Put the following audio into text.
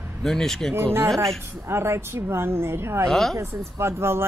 Նույնիսկ այն կողմն էր։ Առաջի բանն էր, հա, ինքը սենց պատվալա։